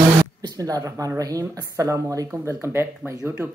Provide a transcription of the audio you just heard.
बिस्मिल्लाहिर्रहमानिर्रहीम। अस्सलाम वालेकुम, welcome back to my YouTube।